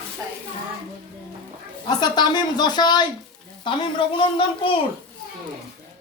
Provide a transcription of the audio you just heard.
আচ্ছা, তামিম যশাই, তামিম রঘুনন্দনপুর।